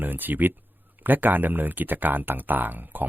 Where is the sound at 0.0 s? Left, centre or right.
Right.